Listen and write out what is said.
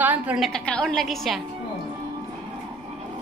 Kaon, pero nakakaon lagi siya. Oh.